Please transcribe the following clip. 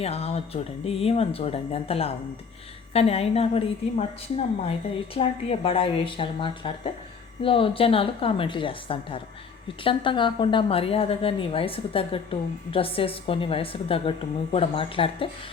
ఆమె చూడండి, ఈమెను చూడండి ఎంతలా ఉంది. కానీ అయినా కూడా ఇది మా చిన్నమ్మాయి, ఇట్లాంటివే బడా వేషాలు మాట్లాడితే జనాలు కామెంట్లు చేస్తుంటారు. ఇట్లంతా కాకుండా మర్యాదగా నీ వయసుకు తగ్గట్టు డ్రెస్ వేసుకొని వయసుకు తగ్గట్టు నువ్వు కూడా మాట్లాడితే.